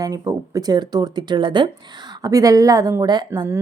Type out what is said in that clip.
ഞാനിപ്പോൾ ഉപ്പ് ചേർത്ത് കൊടുത്തിട്ടുള്ളത്. അപ്പോൾ ഇതെല്ലാം അതും കൂടെ നന്നായി.